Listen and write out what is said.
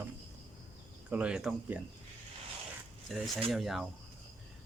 ก็เลยต้องเปลี่ยน จะได้ใช้ยาวๆ